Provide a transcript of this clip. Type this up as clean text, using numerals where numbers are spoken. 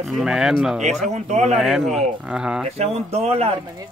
Menos. Ese es un dólar, hijo. Ajá. Ese es un dólar.